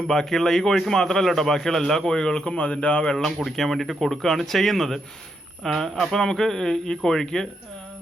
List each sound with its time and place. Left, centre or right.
0.1 s a man's voice: centre; by 3.0 s left
3.0 s a man's voice: centre
3.2 s a man's voice: centre